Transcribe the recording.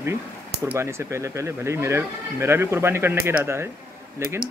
भी कुर्बानी से पहले पहले, भले ही मेरा भी कुर्बानी करने का इरादा है, लेकिन।